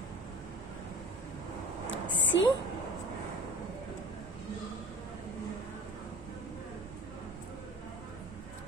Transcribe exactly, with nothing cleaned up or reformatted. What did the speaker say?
See?